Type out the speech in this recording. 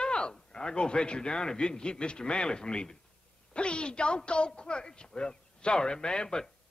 Dog. I'll go fetch her down if you can keep Mr. Manley from leaving. Please don't go, Quirt. Well, sorry, ma'am, but